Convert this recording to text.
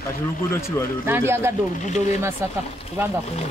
Kati luguudo ki lwali? Nandyagadde oluguudo lw'e Masaka kubanga.